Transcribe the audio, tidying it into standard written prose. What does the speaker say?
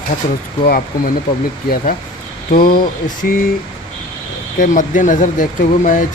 खत को आपको मैंने पब्लिक किया था। तो इसी के मद्देनज़र देखते हुए मैं।